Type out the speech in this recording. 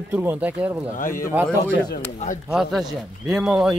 Turgan akalar bular. Xotirjam. Xotirjam. Bemalol.